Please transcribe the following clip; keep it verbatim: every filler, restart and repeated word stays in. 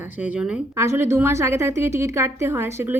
সেই জন্যই আসলে দু মাস আগে থাকতে থেকে টিকিট কাটতে হয়, সেগুলো।